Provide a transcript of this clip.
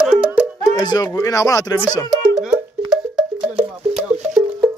Eziokwu, ị na-agba na telivishọn?